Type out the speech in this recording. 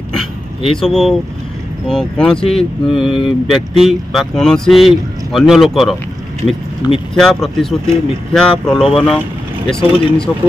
ଏଇସବୁ କୌଣସି ବ୍ୟକ୍ତି ବା କୌଣସି ଅନ୍ୟ ଲୋକର ମିଥ୍ୟା ପ୍ରତିଶ୍ରୁତି, ମିଥ୍ୟା ପ୍ରଲୋଭନ, ଏସବୁ ଜିନିଷକୁ।